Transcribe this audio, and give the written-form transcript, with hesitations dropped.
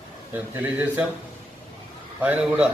మేము తెలియజేశాం. ఆయన కూడా.